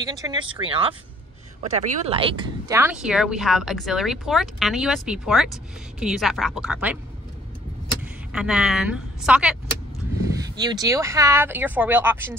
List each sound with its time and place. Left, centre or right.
0.0 s a woman's voice: centre
8.3 s a woman's voice: centre
10.6 s speech: centre